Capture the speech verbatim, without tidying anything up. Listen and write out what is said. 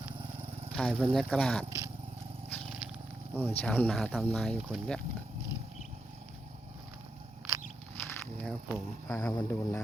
ถ่ายบรรยากาศ โอ้ชาวนาทำนาอยู่คนเนี้ย นี่ครับผมพามาดูนา